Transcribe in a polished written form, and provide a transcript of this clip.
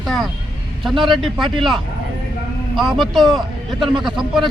ಚನ್ನಾರೆಡ್ಡಿ ಪಾಟೀಲ ಮತ್ತು ಈತನ ಮಗ ಸಂಪೂರ್ಣ.